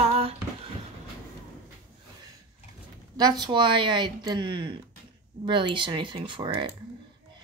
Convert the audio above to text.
That's why I didn't release anything for it.